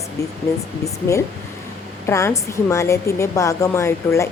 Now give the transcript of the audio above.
Bismil trans ഹിമാലയത്തിന്റെ ഭാഗമായിട്ടുള്ള.